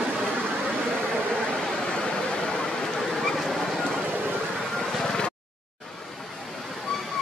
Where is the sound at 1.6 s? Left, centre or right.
Centre.